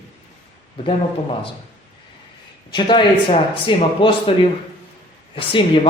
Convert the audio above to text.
Будемо помазані. Читається сім апостолів, сім.